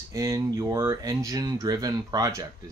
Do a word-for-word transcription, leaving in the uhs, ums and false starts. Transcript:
In your engine-driven project.